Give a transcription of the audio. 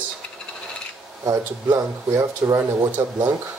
To blank, we have to run a water blank.